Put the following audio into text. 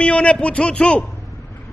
પૂછું છું.